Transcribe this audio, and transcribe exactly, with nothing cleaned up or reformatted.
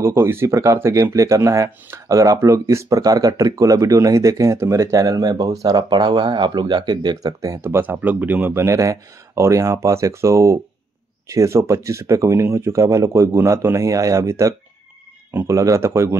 लोगों को इसी प्रकार से गेम प्ले करना है। अगर आप लोग इस प्रकार का ट्रिक वाला वीडियो नहीं देखे हैं तो मेरे चैनल में बहुत सारा पड़ा हुआ है, आप लोग जाके देख सकते हैं। तो बस आप लोग वीडियो में बने रहें। और यहाँ पास एक सौ छः सौ पच्चीस रुपये का विनिंग हो चुका है भाई लोग, कोई गुना तो नहीं आया अभी तक, हमको लग रहा था कोई गुना।